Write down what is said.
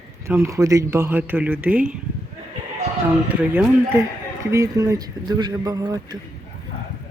Там ходить багато людей, там троянди квітнуть дуже багато.